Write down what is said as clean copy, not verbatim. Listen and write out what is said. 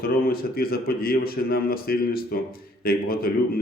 Соромився ти, заподіявши нам насильництво, як багатолюбний.